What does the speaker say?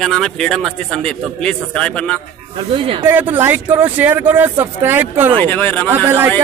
का नाम है फ्रीडम मस्ती संदीप, तो प्लीज सब्सक्राइब करना। तो लाइक करो, शेयर करो, सब्सक्राइब करो। देखो।